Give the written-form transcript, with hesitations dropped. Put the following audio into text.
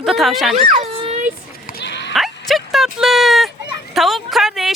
Da tavşancık. Ay çok tatlı. Tavuk kardeş.